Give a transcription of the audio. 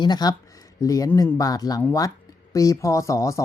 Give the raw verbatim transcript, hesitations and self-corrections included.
นี้นะครับ เหรียญหนึ่งบาทหลังวัด ปีพศ